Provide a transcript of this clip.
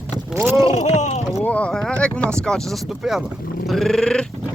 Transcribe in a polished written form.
О, як вона скаче, заступила. Трррр.